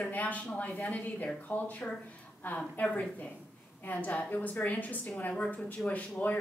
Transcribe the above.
Their national identity, their culture, everything. And it was very interesting when I worked with Jewish lawyers.